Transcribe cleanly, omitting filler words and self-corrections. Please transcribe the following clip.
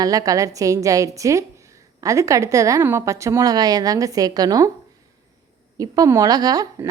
நல்லா colour change ஆயிடுச்சு. அதுக்கு அடுத்ததாக நம்ம பச்சை மிளகாயை தாங்க சேர்க்கணும். இப்போ மிளகா.